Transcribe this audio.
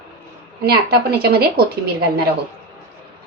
आणि आता आपण याच्यामध्ये कोथिंबीर घालणार आहोत.